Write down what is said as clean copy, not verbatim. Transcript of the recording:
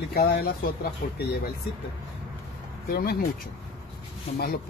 Complicada de las otras porque lleva el zipper, pero no es mucho. Nomás lo